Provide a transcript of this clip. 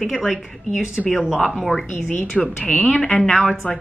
Think it like used to be a lot more easy to obtain, and now it's like